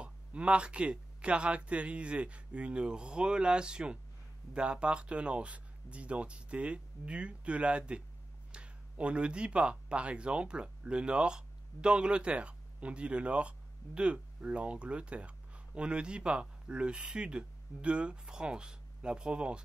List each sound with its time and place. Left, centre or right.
0.0 s speech: centre